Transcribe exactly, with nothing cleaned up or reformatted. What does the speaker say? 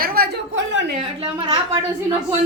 દરવાજો ખોલો ને એટલે અમારા આ પાડોશીનો ફોન.